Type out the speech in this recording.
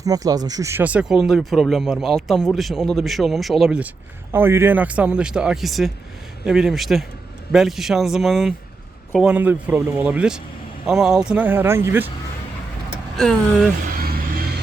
Bakmak lazım. Şu şase kolunda bir problem var mı? Alttan vurduğu için onda da bir şey olmamış olabilir. Ama yürüyen aksamında işte akisi, ne bileyim işte belki şanzımanın kovanında bir problem olabilir. Ama altına herhangi bir